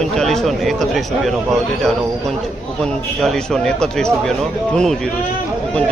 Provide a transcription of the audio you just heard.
3931 રૂપિયાનો ભાવ છે. આનો 3931 રૂપિયાનો જૂનું જીરું છે.